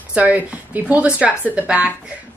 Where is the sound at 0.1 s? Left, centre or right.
Centre.